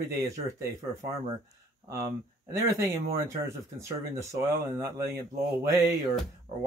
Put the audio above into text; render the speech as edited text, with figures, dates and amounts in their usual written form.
Every day is Earth Day for a farmer. And they were thinking more in terms of conserving the soil and not letting it blow away or